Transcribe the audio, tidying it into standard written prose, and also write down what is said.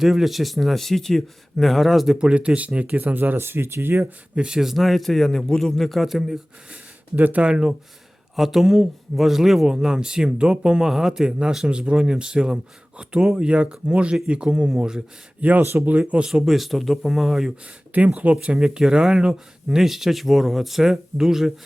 Дивлячись на всі ті негаразди політичні, які там зараз в світі є, ви всі знаєте, я не буду вникати в них детально. А тому важливо нам всім допомагати нашим Збройним силам, хто як може і кому може. Я особисто допомагаю тим хлопцям, які реально нищать ворога. Це дуже